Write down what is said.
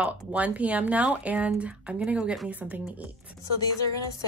1 p.m. now, and I'm gonna go get me something to eat. So these are gonna sit